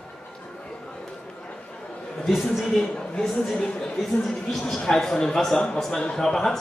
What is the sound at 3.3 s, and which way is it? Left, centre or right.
Speech, centre.